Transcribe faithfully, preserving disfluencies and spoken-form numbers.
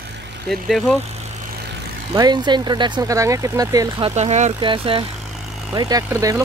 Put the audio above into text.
ये देखो भाई, इनसे इंट्रोडक्शन कराएंगे कितना तेल खाता है और कैसा है। भाई ट्रैक्टर देख लो।